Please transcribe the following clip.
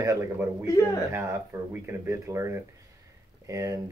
Had like about a week and a half or a week and a bit to learn it. And